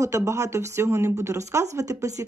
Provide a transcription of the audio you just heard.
Та багато всього не буду розказувати по цій.